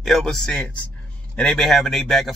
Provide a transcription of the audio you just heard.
Ever since. And they been having their back and